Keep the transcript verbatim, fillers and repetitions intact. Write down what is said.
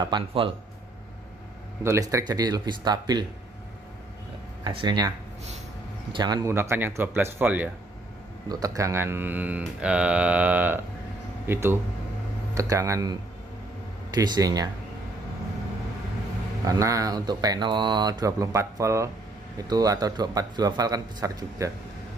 delapan volt. Untuk listrik jadi lebih stabil hasilnya. Jangan menggunakan yang dua belas volt ya untuk tegangan eh, itu tegangan D C-nya, karena untuk panel dua puluh empat volt itu atau dua puluh empat dua volt kan besar juga.